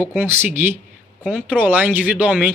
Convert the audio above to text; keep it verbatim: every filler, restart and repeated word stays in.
Vou conseguir controlar individualmente.